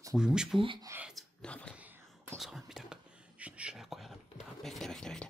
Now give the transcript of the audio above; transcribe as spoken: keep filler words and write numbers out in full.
Uyumuş bu. Evet. Ne yapalım? O zaman bir dakika. Şunu şuraya koyalım. Tamam, bekle bekle bekle.